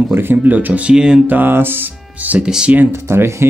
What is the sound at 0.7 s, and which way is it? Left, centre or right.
Speech, right.